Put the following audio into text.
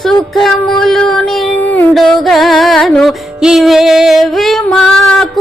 సుఖములు నిండుగాను ఇవేవి మాకు.